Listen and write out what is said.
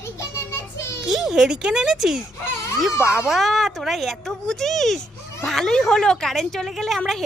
কি হেরিকেন এনেছিস? ই বাবা, তোরা এত বুঝিস, ভালোই হলো, কারেন্ট চলে গেলে আমরা।